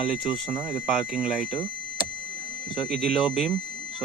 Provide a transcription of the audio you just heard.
మళ్ళీ చూస్తున్నా, ఇది parking light. So ఇది లో బీమ్. సో